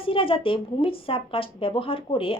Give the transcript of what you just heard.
যাতে ভূমিজ সাবকাস্ট ব্যবহার করে।